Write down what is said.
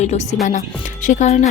লস্যি বানা। সে কারণে।